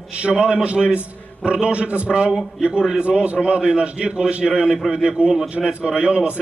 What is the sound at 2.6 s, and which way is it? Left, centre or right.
A man's voice, right.